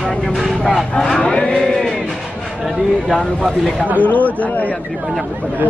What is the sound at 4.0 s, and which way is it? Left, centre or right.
Speech, left.